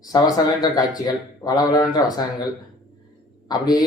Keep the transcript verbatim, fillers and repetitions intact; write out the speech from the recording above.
சவசவென்ற காட்சிகள், வளவளவென்ற வசனங்கள், அப்படியே.